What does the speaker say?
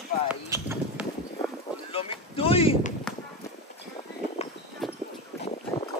Bye. Ang lamig, doy!